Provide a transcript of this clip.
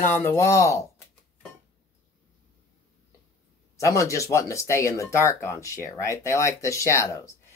On the wall. Someone just wanting to stay in the dark on shit, right? They like the shadows.